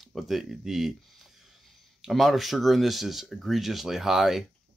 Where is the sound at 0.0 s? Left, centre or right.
Centre.